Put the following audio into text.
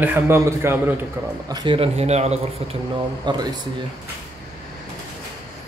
حمام متكامل وأنتم بكرامة. أخيرا هنا على غرفة النوم الرئيسية.